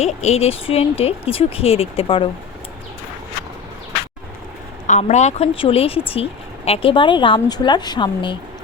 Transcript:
এই রেস্টুরেন্টে কিছু খেয়ে দেখতে পারো। আমরা এখন চলে এসেছি একেবারে রামঝুলার সামনে।